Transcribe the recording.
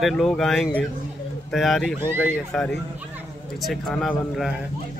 लोग आएंगे, तैयारी हो गई है सारी, पीछे खाना बन रहा है।